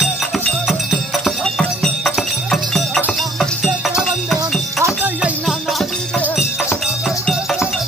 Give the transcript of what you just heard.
வந்தேன் வார்த்தையை நான் அறிவேன்.